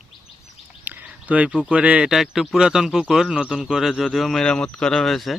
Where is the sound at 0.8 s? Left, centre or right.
Right.